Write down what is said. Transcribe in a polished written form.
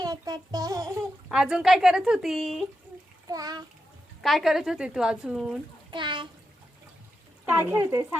अजून काय करत होती? काय? काय करत होती तू अजून? काय? काय खेळते सांग.